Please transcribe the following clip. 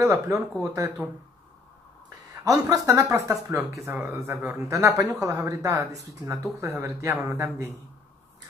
Пленку вот эту. А он просто-напросто в пленке завернут. Она понюхала, говорит, да, действительно тухлый, говорит, я вам отдам деньги.